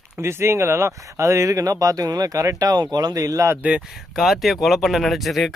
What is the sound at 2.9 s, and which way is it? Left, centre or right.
Speech, right.